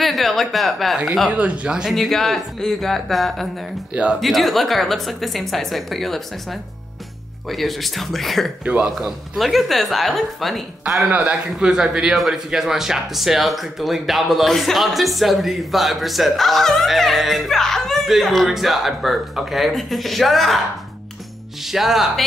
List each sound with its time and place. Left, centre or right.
0.0 s speech: centre
1.3 s a man's voice: centre
2.0 s speech: centre
3.9 s a man's voice: centre
4.2 s speech: centre
8.6 s a man's voice: centre
11.1 s a man's voice: centre
21.6 s speech: centre